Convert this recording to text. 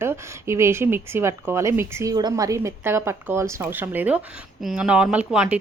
ఇవి వేసి మిక్సీ పట్టుకోవాలి. మిక్సీ కూడా మరీ మెత్తగా పట్టుకోవాల్సిన అవసరం లేదు, నార్మల్ క్వాంటిటీ.